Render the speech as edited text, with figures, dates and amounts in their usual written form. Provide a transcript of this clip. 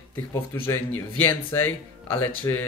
tych powtórzeń więcej, ale czy